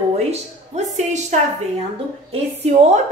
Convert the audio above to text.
2, você está vendo esse